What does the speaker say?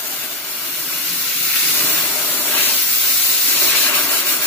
(no speech)